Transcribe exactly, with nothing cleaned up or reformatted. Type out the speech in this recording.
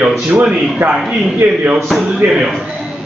请问你感应电流是不是电流？